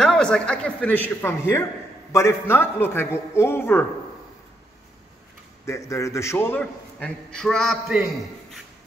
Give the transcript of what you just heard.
Now it's like I can finish it from here, but if not, look, I go over the shoulder and trapping.